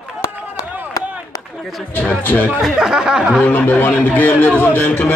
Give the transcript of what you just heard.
Check, check. Goal number 1 in the game, ladies and gentlemen.